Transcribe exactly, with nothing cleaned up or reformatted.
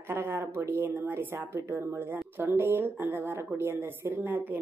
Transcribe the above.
சக்கரகார பொடியை இந்த மாதிரி சாப்பிட்டு வரும் பொழுது தொண்டையில் அந்த வரக்கூடிய அந்த சிறுநாக்கு.